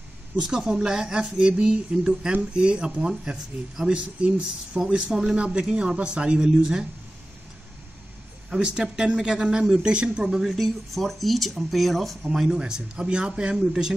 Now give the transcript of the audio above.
उसका फॉर्मूला है FAB into MA upon FA। अब इस फॉर्मूले में आप देखेंगे हमारे पास सारी वैल्यूज हैं। अब स्टेप 10 में क्या करना है, mutation probability for each pair of amino acid। अब यहाँ पे हम म्यूटेशन।